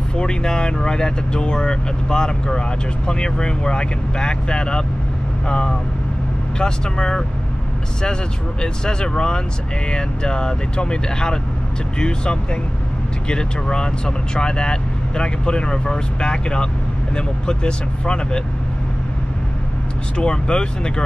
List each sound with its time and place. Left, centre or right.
0.1 s speech: centre
20.2 s speech: left